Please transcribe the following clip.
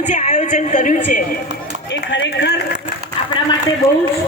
જે આયોજન કર્યું છે એ ખરેખર આપણા માટે બહુ જ.